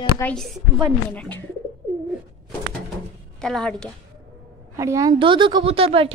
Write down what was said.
Guys 1 minute, चलो हट गया, हट गया। दो दो कबूतर बैठे।